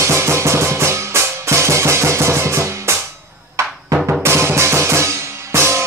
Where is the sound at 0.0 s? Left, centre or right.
Right.